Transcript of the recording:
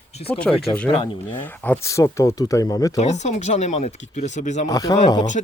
Poczekasz, Wszystko wyjdzie w nie? praniu, nie? A co to tutaj mamy? To są grzane manetki, które sobie zamontowałem. Aha. Poprzednio.